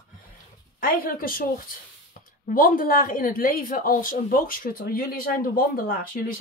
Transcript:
Eigenlijk een soort wandelaar in het leven als een boogschutter. Jullie zijn de wandelaars. Jullie